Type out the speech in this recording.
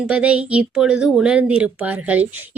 என்பதை இப்பொழுது உணர்ந்திருப்பார்கள்.